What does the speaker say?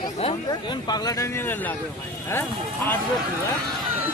কোন পাগলা ড্যানিয়েলের লাগে ভাই? হ্যাঁ, আসবে।